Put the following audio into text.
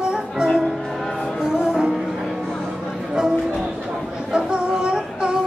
Oh, oh, oh, oh.